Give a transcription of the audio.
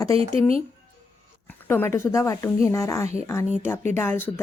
आता इथे मी टोमॅटोसुद्धा वाटून घेणार आहे आणि इथे आपली डाळसुद्धा.